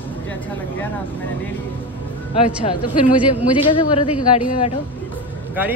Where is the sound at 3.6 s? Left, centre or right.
Centre.